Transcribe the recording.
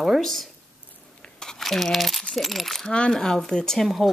And she sent me a ton of the Tim Holtz.